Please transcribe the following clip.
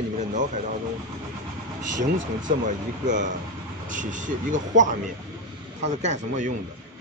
你们的脑海当中形成这么一个体系，一个画面，它是干什么用的？